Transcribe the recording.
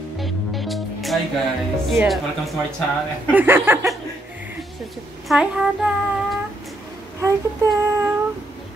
Hi guys. Yeah. Welcome to my channel. Hi Hannah. Hi Katel.